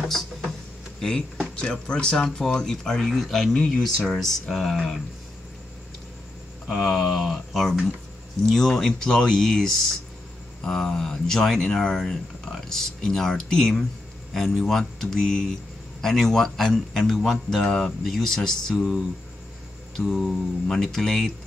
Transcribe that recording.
Okay, so for example, if our new users or new employees join in our team, and we want to be and we want the users to manipulate.